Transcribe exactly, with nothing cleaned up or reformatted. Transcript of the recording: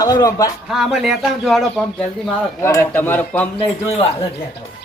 આવો રોંભા. હા, આમાં લેતા આવજો હાલો પંપ જલ્દી મારો. અરે, તમારો પંપ નહીં જોયો, હાલ જ લેતા આવો.